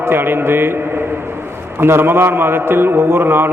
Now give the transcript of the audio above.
அடைந்து அந்த ரமதான் மாதத்தில் ஒவ்வொரு நாளும்.